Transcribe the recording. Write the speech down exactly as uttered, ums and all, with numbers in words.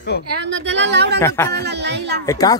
No es de la Laura, no es de la Laila. El casco.